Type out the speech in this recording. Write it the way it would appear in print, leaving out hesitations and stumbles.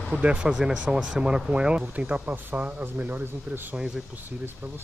Puder fazer nessa uma semana com ela. Vou tentar passar as melhores impressões aí possíveis para vocês.